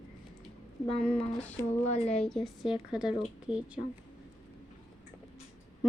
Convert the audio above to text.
Ben maşallah LGS'ye kadar okuyacağım.